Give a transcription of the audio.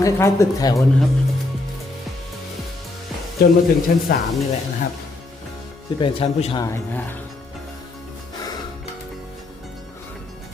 คล้ายๆตึกแถวนะครับ จนมาถึงชั้น3นี่แหละนะครับ ที่เป็นชั้นผู้ชายนะฮะ